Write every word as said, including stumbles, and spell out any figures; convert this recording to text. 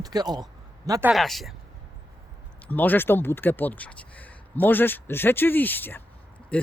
O, na tarasie. Możesz tą budkę podgrzać. Możesz rzeczywiście.